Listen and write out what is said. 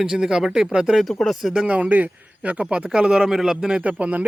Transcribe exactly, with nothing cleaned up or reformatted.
కాబట్టి ప్రతి రైతు కూడా సిద్ధంగా ఉండి ఈ యొక్క పథకాల ద్వారా మీరు లబ్ధిని అయితే పొందండి.